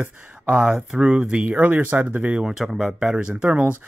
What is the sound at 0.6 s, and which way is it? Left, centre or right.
Speech, centre.